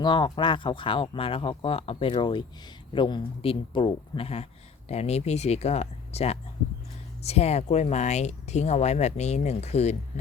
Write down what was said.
งอกรากขาวๆออกมาแล้วเขาก็เอาไปโรยลงดินปลูกนะคะแต่นี้พี่สิริก็จะ แช่กล้วยไม้ทิ้งเอาไว้แบบนี้1 คืน